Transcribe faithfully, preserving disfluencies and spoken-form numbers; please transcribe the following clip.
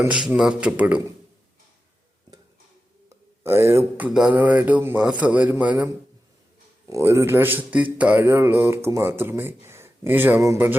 Pension നഷ്ടപ്പെടും. അതിന് പ്രധാനമായിട്ടും മാസ വരുമാനം ഒരു ലക്ഷത്തിൽ താഴെയുള്ളവർക്ക് മാത്രമേ ഈ ക്ഷാമ പെൻഷൻ.